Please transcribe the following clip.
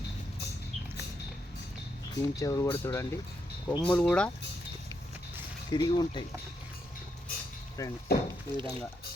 దీని చెవులు కూడా చూడండి, కొమ్ములు కూడా తిరిగి ఉంటాయి ఫ్రెండ్స్ ఈ విధంగా.